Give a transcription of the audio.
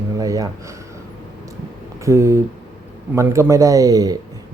อะไรอย่าง คือ มันก็ไม่ได้